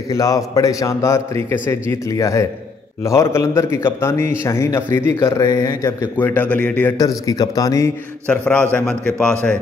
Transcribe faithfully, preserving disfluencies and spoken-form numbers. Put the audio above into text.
खिलाफ बड़े शानदार तरीके से जीत लिया है। लाहौर कलंदर की कप्तानी शाहीन अफरीदी कर रहे हैं, जबकि क्वेटा ग्लेडिएटर्स की कप्तानी सरफराज अहमद के पास है।